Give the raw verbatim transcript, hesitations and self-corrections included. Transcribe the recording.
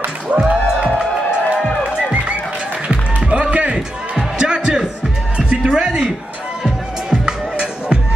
Okay, Judges, sind ready?